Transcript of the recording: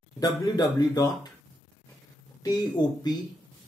www.top.